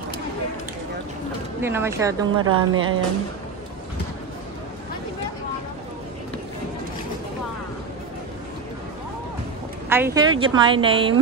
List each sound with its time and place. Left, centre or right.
1.6 s speech: centre
2.3 s speech: right
9.8 s speech: centre